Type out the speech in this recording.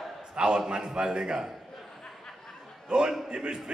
Es dauert manchmal länger. Und ihr müsst